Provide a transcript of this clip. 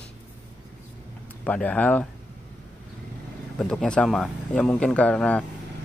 Padahal bentuknya sama. Ya mungkin karena